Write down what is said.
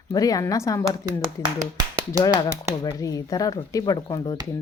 ಬರೀ ಅನ್ನ ಸಾಂಬಾರು ತಿಂದು ತಿಂದು ಜೊಳ್ಳಾಗಕ್ಕೆ ಹೋಗಬೇಡ್ರಿ. ಈ ಥರ ರೊಟ್ಟಿ ಬಡ್ಕೊಂಡು ತಿಂದು.